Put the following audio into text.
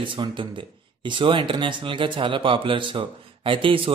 తెలిసి ఉంటుంది. ఈ షో ఇంటర్నేషనల్గా చాలా పాపులర్ షో. అయితే ఈ షో.